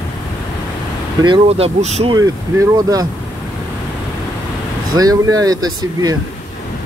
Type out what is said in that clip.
Природа бушует, природа заявляет о себе.